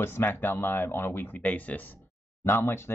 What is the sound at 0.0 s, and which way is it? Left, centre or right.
Speech, left.